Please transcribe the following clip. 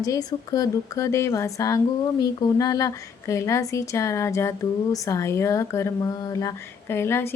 माझे सुख दुःख देवा सांगू मी कोणाला, कैलासीच्या राजा तू साहाय्य कर मला. कैलासी.